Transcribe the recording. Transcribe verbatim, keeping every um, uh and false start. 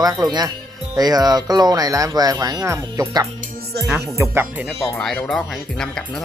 Bác luôn nha. Thì uh, cái lô này là em về khoảng một chục cặp, à, một chục cặp thì nó còn lại đâu đó khoảng chừng năm cặp nữa.